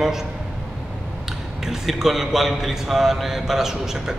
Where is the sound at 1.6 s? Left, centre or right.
Centre.